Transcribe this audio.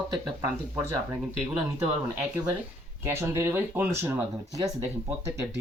প্রত্যেকটা প্রান্তিক পর্যায়ে আপনারা কিন্তু এগুলো নিতে পারবেন একেবারে cash on delivery কন্ডিশনের মাধ্যমে, ঠিক আছে? দেখেন প্রত্যেকটা।